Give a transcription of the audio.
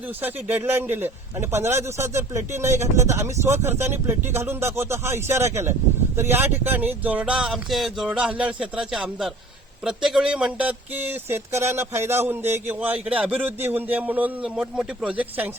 दिवसाची डेडलाईन दिली आणि 15 दिवसात जर प्लेटी नाही घातल्या तर आम्ही स्वखर्चाने प्लेटी घालून दाखवतो हा इशारा केलाय. तर या ठिकाणी जोरडा, आमचे जोरडा हल्याळ क्षेत्राचे आमदार प्रत्येक वेळी म्हणतात की शेतकऱ्यांना फायदा होऊन दे किंवा इकडे अभिवृद्धी होऊन दे म्हणून मोठमोठे प्रोजेक्ट सँक्शन.